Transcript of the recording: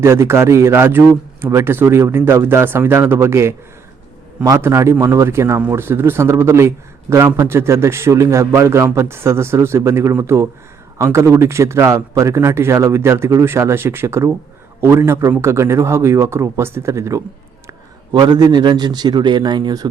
ಅಧಿಕಾರಿ ರಾಜು ಬೆಟ್ಟಸೂರಿ ಅವರಿಂದ ಸಂವಿಧಾನದ ಬಗ್ಗೆ ಮಾತನಾಡಿ ಮನವರಿಕೆಯನ್ನು ಮೂಡಿಸಿದರು. ಸಂದರ್ಭದಲ್ಲಿ ಗ್ರಾಮ ಪಂಚಾಯತ್ ಅಧ್ಯಕ್ಷ ಶಿವಲಿಂಗ ಹೆಬ್ಬಾಳ್, ಗ್ರಾಮ ಪಂಚಾಯತ್ ಸದಸ್ಯರು, ಸಿಬ್ಬಂದಿಗಳು ಮತ್ತು ಅಂಕಲಗುಡಿ ಕ್ಷೇತ್ರ ಪರಕನಹಟ್ಟಿ ಶಾಲಾ ವಿದ್ಯಾರ್ಥಿಗಳು, ಶಾಲಾ ಶಿಕ್ಷಕರು, ಊರಿನ ಪ್ರಮುಖ ಗಣ್ಯರು ಹಾಗೂ ಯುವಕರು ಉಪಸ್ಥಿತರಿದ್ದರು. ವರದಿ ನಿರಂಜನ್ ಶಿರೂರು, 9 ನ್ಯೂಸ್.